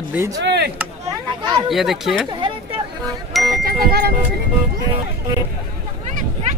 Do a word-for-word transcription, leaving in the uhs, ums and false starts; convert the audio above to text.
Bridge, ये देखिए।